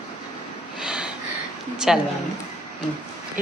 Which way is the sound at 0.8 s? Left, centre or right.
Centre.